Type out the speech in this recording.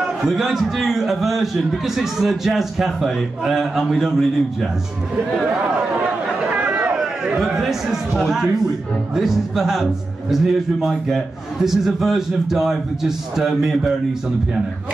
We're going to do a version, because it's the Jazz Cafe, and we don't really do jazz. But this is perhaps, Or do we? This is perhaps as near as we might get. This is a version of Dive with just me and Berenice on the piano.